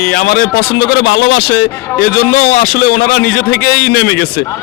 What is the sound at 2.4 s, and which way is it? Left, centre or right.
A man's voice, left.